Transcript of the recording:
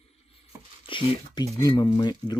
Чи піднімемо ми другу?